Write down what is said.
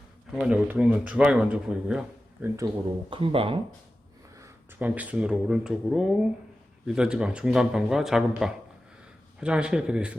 현관 열고 들어오면 주방이 먼저 보이고요. 왼쪽으로 큰 방, 주방 기준으로 오른쪽으로 미닫이방, 중간방과 작은 방, 화장실 이렇게 되어 있습니다.